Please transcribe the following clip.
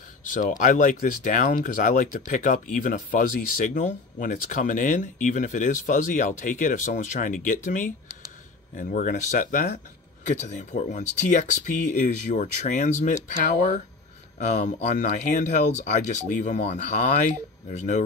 So I like this down because I like to pick up even a fuzzy signal when it's coming in. Even if it is fuzzy, I'll take it if someone's trying to get to me. And we're going to set that. Get to the important ones. TXP is your transmit power. On my handhelds, I just leave them on high. There's no